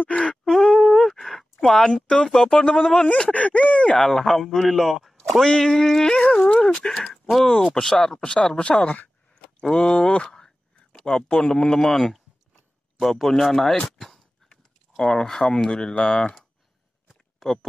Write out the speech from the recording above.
Mantap babon teman-teman. Alhamdulillah. Wih. Besar, besar, besar. Babon teman-teman. Babonnya naik. Alhamdulillah. Babon.